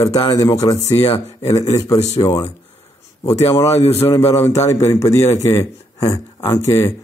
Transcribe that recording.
Libertà, la democrazia e l'espressione. Votiamo no alle riduzioni parlamentari per impedire che anche